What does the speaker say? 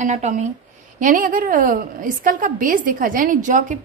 Anatomy, यानी अगर school का बेस देखा जाए, यानी जॉ के।